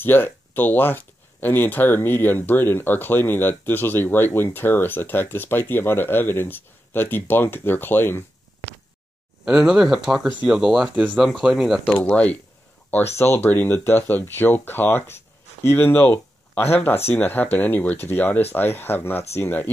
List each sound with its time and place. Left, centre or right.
0.0 s speech: left
9.4 s speech: centre
11.9 s speech: centre
12.9 s speech: left